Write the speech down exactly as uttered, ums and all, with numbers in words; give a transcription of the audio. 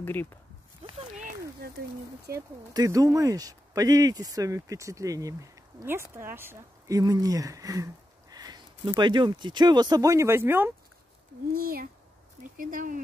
Гриб. Ну, Ты думаешь? Поделитесь своими впечатлениями. Мне страшно. И мне. Ну пойдемте. Что, его с собой не возьмем? Не. Нафига он.